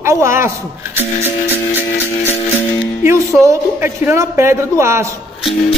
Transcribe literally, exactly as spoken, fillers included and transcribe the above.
Ao aço. E o soldo é tirando a pedra do aço.